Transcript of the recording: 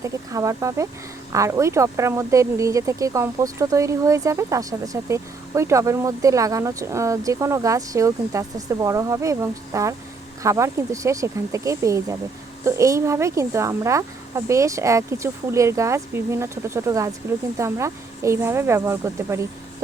থেকে খাবার পাবে। আর ওই টবটার মধ্যে নিজে থেকে কম্পোস্টও তৈরি হয়ে যাবে, তার সাথে সাথে ওই টবের মধ্যে লাগানো যে কোনো গাছ সেও কিন্তু আস্তে আস্তে বড় হবে এবং তার খাবার কিন্তু সে সেখান থেকেই পেয়ে যাবে। তো এইভাবে কিন্তু আমরা বেশ কিছু ফুলের গাছ, বিভিন্ন ছোট ছোট গাছগুলো কিন্তু আমরা এইভাবে ব্যবহার করতে পারি।